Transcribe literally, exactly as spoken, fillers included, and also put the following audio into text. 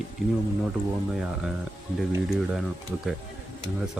ഇനി മുന്നോട്ട് പോകുന്ന എന്റെ വീഡിയോ ഇടാനും ഒക്കെ നിങ്ങളുടെ.